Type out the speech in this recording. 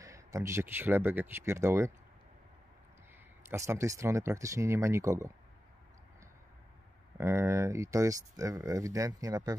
Tam gdzieś jakiś chlebek, jakieś pierdoły. A z tamtej strony praktycznie nie ma nikogo. I to jest ewidentnie na pewno.